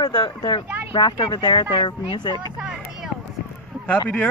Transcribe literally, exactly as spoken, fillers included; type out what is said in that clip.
The, the raft over there, their music. Happy Deer.